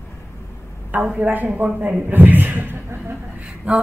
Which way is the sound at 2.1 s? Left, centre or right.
Right.